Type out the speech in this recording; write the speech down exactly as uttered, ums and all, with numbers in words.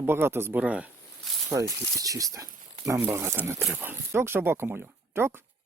Багато збирає. Хай їх і чисто. Нам багато не треба. Так, собака моя. Так?